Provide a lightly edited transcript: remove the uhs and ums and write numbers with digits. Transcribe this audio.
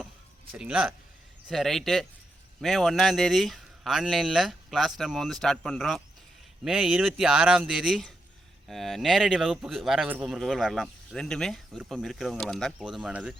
சரிங்களா? சரி, ரைட்டு. மே 1ஆம் தேதி ஆன்லைனில் கிளாஸ் நம்ம வந்து ஸ்டார்ட் பண்ணுறோம். மே 26ஆம் தேதி நேரடி வகுப்புக்கு வர விருப்பம் இருக்கிறவர்கள் வரலாம். ரெண்டுமே விருப்பம் இருக்கிறவங்க வந்தால் போதுமானது.